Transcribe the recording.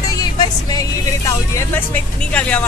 तो ये बस में, ये मेरे ताऊ जी है, बस में इतनी गालियाँ।